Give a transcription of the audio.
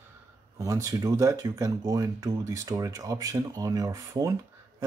Once you do that, you can go into the storage option on your phone.